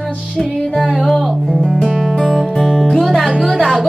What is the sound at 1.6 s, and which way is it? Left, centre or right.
Music, centre.